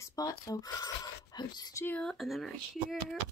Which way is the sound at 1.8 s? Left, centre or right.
Left.